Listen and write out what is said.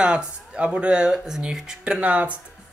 A bude z nich 14.